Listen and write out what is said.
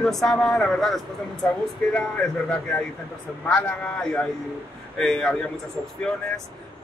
Saba, la verdad, después de mucha búsqueda, es verdad que hay centros en Málaga y había muchas opciones.